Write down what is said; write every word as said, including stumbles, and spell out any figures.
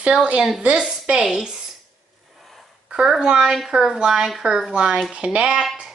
Fill in this space, curved line, curved line, curved line, connect.